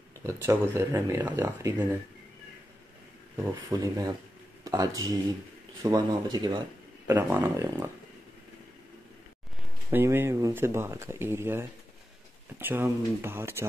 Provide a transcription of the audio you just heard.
तो अच्छा गुजर रहा है मेरा, आज आखिरी दिन है, तो होपफुली मैं अब आज ही सुबह 9 बजे के बाद रवाना हो जाऊँगा। वहीं मेरे रूम से बाहर का एरिया है। अच्छा, हम बाहर जा।